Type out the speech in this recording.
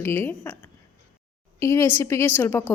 ಇರಲಿ. ಈ ರೆಸಿಪಿಗೆ ಸ್ವಲ್ಪ.